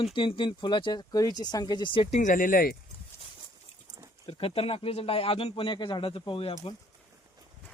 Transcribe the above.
तीन तीन फुलाच्या कळीची संख्येचे सेटिंग झालेले आहे. तर खतरनाक रिझल्ट आहे. अजून पण एका झाडाचं पाहूया आपण.